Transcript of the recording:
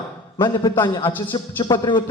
У мене питання, а чи патріотично?